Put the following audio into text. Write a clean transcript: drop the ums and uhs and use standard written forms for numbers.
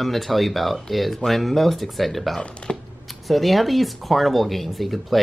I'm going to tell you about is what I'm most excited about. So they have these carnival games that you could play.